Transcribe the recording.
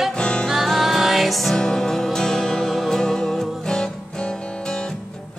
My soul.